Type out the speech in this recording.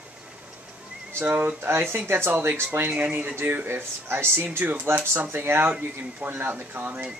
So I think that's all the explaining I need to do. If I seem to have left something out, you can point it out in the comment.